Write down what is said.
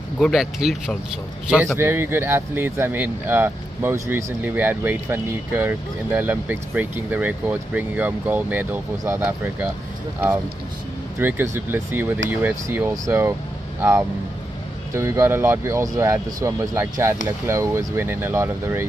Good athletes also. Yes, very good athletes. I mean, most recently we had Wade van Niekerk in the Olympics breaking the records, bringing home gold medal for South Africa. Dricus du Plessis with the UFC also. So we got a lot. We also had the swimmers like Chad le Clos was winning a lot of the races.